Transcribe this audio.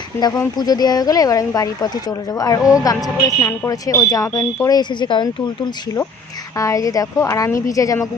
দেখো আমি পুজো দেওয়া হয়ে গেলো, এবার আমি বাড়ির পথে চলে যাবো। আর ও গামছা পরে স্নান করেছে, ও জামা প্যান্ট পরে এসেছে কারণ তুলতুল ছিল। আর এই যে দেখো, আর আমি ভিজা জামা।